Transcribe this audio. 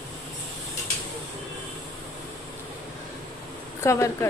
Cover कर।